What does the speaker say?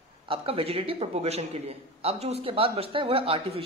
आपका vegetative propagation के लिए। अब जो उसके बाद बचता है वो है आर्टिफिशियल।